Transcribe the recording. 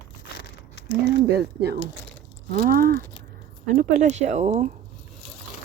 Ayan ang belt niya, oh. Ah, ano pala siya, oh.